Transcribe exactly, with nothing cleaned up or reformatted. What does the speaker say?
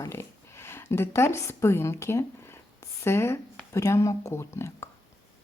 Деталь спинки — це прямокутник.